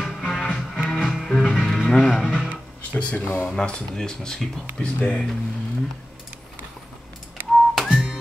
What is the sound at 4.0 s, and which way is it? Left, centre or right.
Speech, centre.